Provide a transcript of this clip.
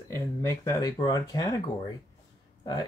And make that a broad category.